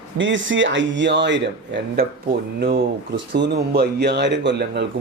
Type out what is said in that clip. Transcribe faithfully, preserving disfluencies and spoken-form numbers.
B C അയ്യായിരം, എന്റെ പൊന്നു, ക്രിസ്തുവിന് മുമ്പ് അയ്യായിരം കൊല്ലങ്ങൾക്ക്.